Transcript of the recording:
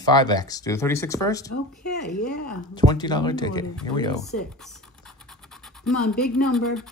5X. Do the 36 first? Okay, yeah. $20 ticket. Here we go. 36. Come on, big number.